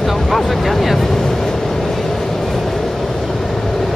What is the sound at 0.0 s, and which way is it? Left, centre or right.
Vehicle, centre.